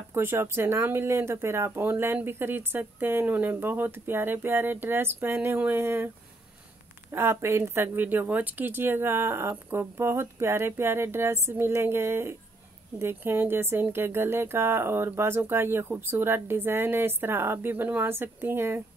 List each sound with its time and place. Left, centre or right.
0.1 s speech: right
7.1 s speech: right